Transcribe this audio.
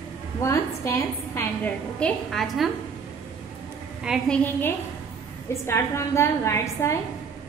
Ones, tens, hundred. Okay, आज हम add देखेंगे। Start from the right side.